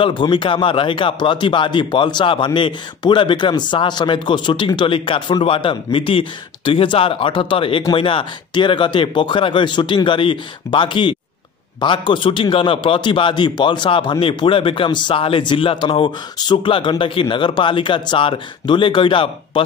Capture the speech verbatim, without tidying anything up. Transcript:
भूमिकामा रहेका प्रतिवादी पल शाह भन्ने पूर्ण विक्रम शाह समेतको सुटिङ टोली काठमाडौँबाट मिति दुई हजार अठहत्तर एक महिना तेह्र गते पोखरा गई सुटिङ गरी बाँकी भागको सुटिङ गर्न प्रतिवादी पल शाह भन्ने पूर्ण विक्रम शाहले जिल्ला तनहुँ शुक्ला गण्डकी नगरपालिका चार दुलेगैडा।